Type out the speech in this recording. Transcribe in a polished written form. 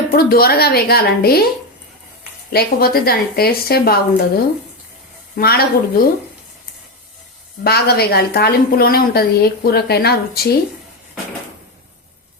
ఎప్పుడు దూరగా వేగాలండి, లేకపోతే దాని టేస్టే బాగుండదు. మాడకూడదు, బాగా వేగాలి. తాలింపులోనే ఉంటుంది ఏ కూరకైనా రుచి.